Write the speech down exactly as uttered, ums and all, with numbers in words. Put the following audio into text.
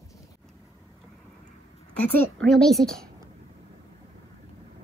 That's it, real basic.